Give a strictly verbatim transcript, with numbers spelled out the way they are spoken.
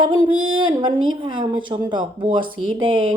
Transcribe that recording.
เพื่อนๆ วันนี้พามาชมดอกบัวสีแดง